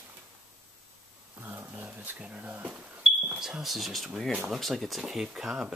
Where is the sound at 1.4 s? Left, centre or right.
Right.